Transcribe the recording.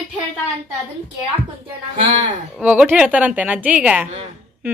ಹೇಳ್ತಾರಂತ ಅದನ್ನ ಕೇಳಾಕ್ ಕುಂತೇವ್ ನಾವು. ಒಗಟ್ ಹೇಳ್ತಾರಂತೆ ಅಜ್ಜಿ ಈಗ.